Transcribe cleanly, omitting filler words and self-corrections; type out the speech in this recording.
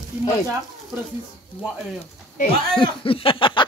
Yu matya precies wan uier. Wan uier.